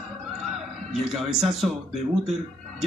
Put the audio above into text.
Y el cabezazo de Buter.